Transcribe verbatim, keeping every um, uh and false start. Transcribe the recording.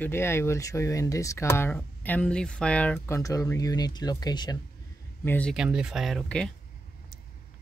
Today I will show you in this car amplifier control unit location, music amplifier. Okay.